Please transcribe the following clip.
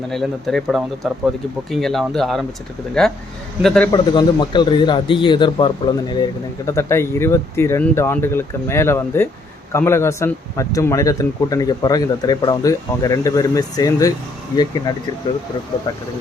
இந்த நிலையில் இந்த திரைப்படம் வந்து தற்போதைக்கு புக்கிங் எல்லாம் வந்து ஆரம்பிச்சிட்டு இருக்குதுங்க. இந்த திரைப்படத்துக்கு வந்து மக்கள் ரீதியில் அதிக எதிர்பார்ப்புல வந்து நிலை இருக்குதுங்க. கிட்டத்தட்ட 22 ஆண்டுகளுக்கு மேலே வந்து கமலஹாசன் மற்றும் மணிரத்னம் கூட்டணிக்கு பிறகு இந்த திரைப்படம் வந்து அவங்க ரெண்டு பேருமே சேர்ந்து இயக்கி நடிச்சிருக்கிறது குறிப்பிடத்தக்கதுங்க.